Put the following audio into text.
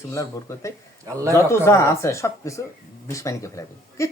বিসমিল্লাহর বরকতে যত যা আছে সব কিছু বিষ পানিকে ফেলাবে।